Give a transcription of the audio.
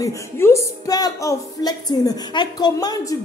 You spell of flecting, I command you.